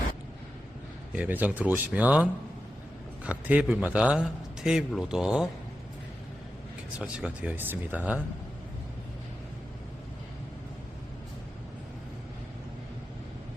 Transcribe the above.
예, 매장 들어오시면 각 테이블마다 테이블 로더 이렇게 설치가 되어 있습니다.